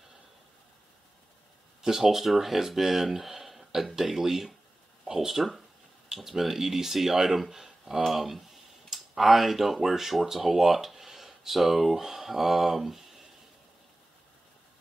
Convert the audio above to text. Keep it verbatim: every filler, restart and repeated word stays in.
This holster has been a daily holster. It's been an E D C item. Um, I don't wear shorts a whole lot, so um,